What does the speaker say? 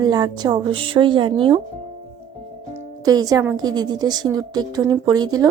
লাগছে অবশ্যই জানিও। তো এই যে আমাকে দিদিটা সিঁদুরটা একটুখানি পরিয়ে দিল।